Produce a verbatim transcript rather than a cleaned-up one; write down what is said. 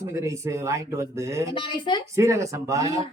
Rice வாங்கிட்டு வந்து என்ன ரைஸ்? சீரக சம்பா.